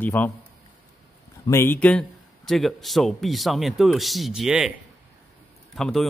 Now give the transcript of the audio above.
地方，每一根这个手臂上面都有细节，他们都用。